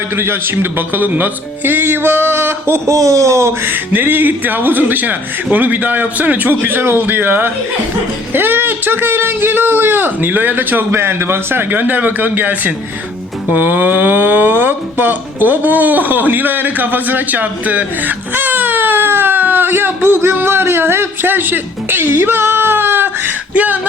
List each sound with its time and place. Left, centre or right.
0.2 s a man's voice: right
2.9 s speech: right
3.7 s a man's voice: right
11.7 s a man's voice: right
23.6 s a man's voice: right